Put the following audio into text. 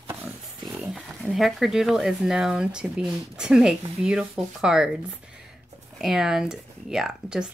Let's see. And Heckerdoodle is known to make beautiful cards. And yeah, just